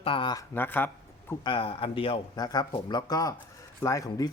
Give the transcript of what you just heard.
ตานะครับ อันเดียวนะครับผมแล้วก็ลายของดี